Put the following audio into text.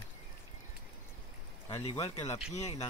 Al igual que la piña y la